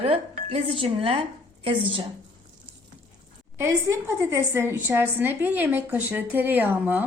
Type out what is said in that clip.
Ezicimle ezeceğim. Ezdiğim patateslerin içerisine bir yemek kaşığı tereyağımı,